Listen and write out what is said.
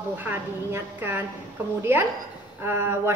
Duha diingatkan. Kemudian.